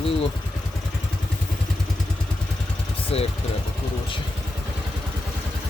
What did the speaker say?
Все як треба, коротше.